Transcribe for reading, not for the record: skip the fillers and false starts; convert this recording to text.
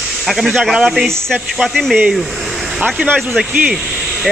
A camisa de grau ela tem 74,5. A que nós usamos aqui.